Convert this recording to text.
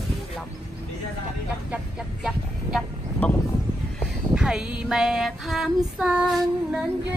Lòng chấp chấp chấp chấp chấp chấp bùm. Thầy mẹ tham sang nên.